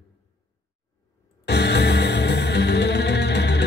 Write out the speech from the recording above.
(no speech)